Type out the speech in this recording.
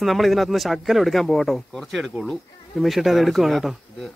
നമ്മൾ ഇതിനകത്തുനിന്ന് ശകലം എടുക്കാൻ പോകട്ടോ. കുറച്ചേ എടുക്കുള്ളൂ. രമേശ് ചേട്ടാ അത് എടുക്കുവാണ് കേട്ടോ. ഇത്.